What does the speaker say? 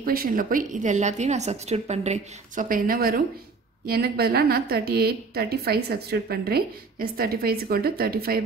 ஈக்குவேஷனில் போய் இது எல்லாத்தையும் நான் சப்ஸ்டியூட் பண்ணுறேன். ஸோ அப்போ என்ன வரும்? எனக்கு பதிலாக நான் 38 35 சப்ஸ்டியூட் பண்ணுறேன். S 35 equal to 35.